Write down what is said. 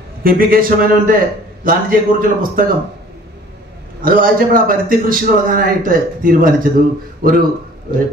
KP കേശവമേനോന്റെ ഗാന്ധിജിയെക്കുറിച്ചുള്ള പുസ്തകം അത് വായിച്ചപ്പോഴാണ് പരുത്തി കൃഷി തുടങ്ങാനായിട്ട് തീരുമാനിച്ചത്. ഒരു